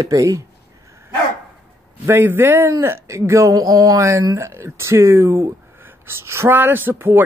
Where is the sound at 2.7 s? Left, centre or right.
Right.